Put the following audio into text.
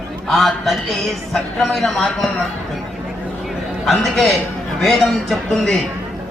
ఆ తల్లి సక్రమైన మార్గంలో నడుపుతుంది. అందుకే వేదం చెప్తుంది.